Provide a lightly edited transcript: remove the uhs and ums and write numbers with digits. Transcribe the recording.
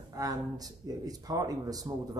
And it's partly with a small developer.